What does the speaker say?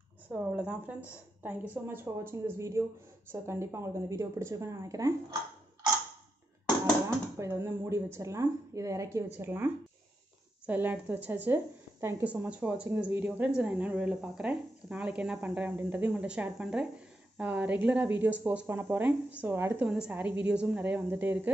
So அவ்வளோதான் friends. Thank you so much for வாட்சிங் this video. So கண்டிப்பாக உங்களுக்கு அந்த வீடியோ பிடிச்சிருக்குன்னு நினைக்கிறேன். அவ்வளோதான். இப்போ இதை வந்து மூடி வச்சிடலாம், இதை இறக்கி வச்சிடலாம். ஸோ எல்லாம் எடுத்து வச்சாச்சு. Thank you so much for வாட்சிங் this video friends. நான் என்ன வீடியோவில் பார்க்குறேன். ஸோ நாளைக்கு என்ன பண்ணுறேன் அப்படின்றதையும் உங்கள்கிட்ட ஷேர் பண்ணுறேன். ரெகுலராக வீடியோஸ் போஸ்ட் பண்ண போகிறேன். ஸோ அடுத்து வந்து சாரீ வீடியோஸும் நிறைய வந்துகிட்டே இருக்குது.